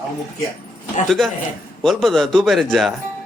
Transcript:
ಮುಖ್ಯ. ತುಕ ಒಲ್ಪದ ತೂಪೆರೆಜ್ಜ.